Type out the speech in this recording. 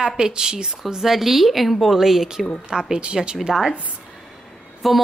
Petiscos ali, eu embolei aqui o tapete de atividades. Vou